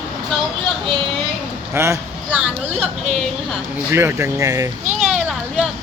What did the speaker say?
น้องเลือกเอง ฮะ หลานเลือกเองค่ะ เลือกยังไง นี่ไงหลานเลือก